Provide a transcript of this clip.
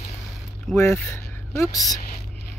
with, oops,